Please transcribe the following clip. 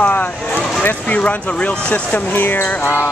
SB runs a real system here.